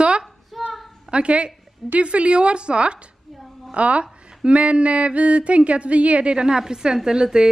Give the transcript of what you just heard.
Så? Okej, du fyller ju år snart. Ja. Ja, men vi tänker att vi ger dig den här presenten lite.